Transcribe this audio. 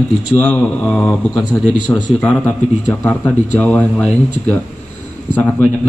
Dijual bukan saja di Sulawesi Utara, tapi di Jakarta, di Jawa yang lainnya juga sangat banyak.